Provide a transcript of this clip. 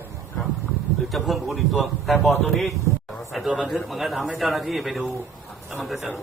ครับ หรือจะเพิ่มพูนอีกตัว แต่บอร์ดตัวนี้ไอตัวบันทึกมันก็ทำให้เจ้าหน้าที่ไปดู แล้วมันก็จะ